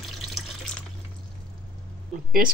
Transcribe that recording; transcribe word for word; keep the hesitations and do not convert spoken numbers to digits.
Paste.